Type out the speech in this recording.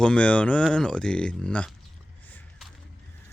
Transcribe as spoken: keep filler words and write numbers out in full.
보면은 어디 있나?